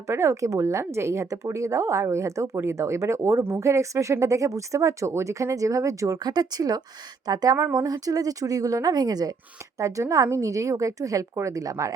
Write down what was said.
তারপরে ওকে বললাম যে এই হাতে পরিয়ে দাও আর ওই হাতেও পরিয়ে দাও। এবারে ওর মুখের এক্সপ্রেশনটা দেখে বুঝতে পারছো, ও যেখানে যেভাবে জোর খাটাচ্ছিল তাতে আমার মনে হচ্ছিলো যে চুড়িগুলো না ভেঙে যায়। তার জন্য আমি নিজেই ওকে একটু হেল্প করে দিলাম। আর